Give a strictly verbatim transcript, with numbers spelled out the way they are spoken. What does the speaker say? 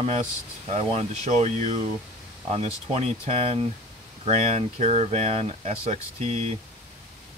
Promised, I wanted to show you on this twenty ten Grand Caravan S X T.